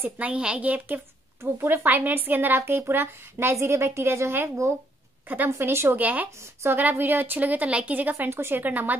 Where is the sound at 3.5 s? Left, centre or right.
Right.